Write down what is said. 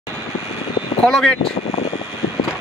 খোলো গেট।